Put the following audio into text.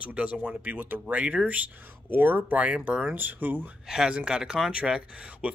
who doesn't want to be with the Raiders, or Brian Burns, who hasn't got a contract with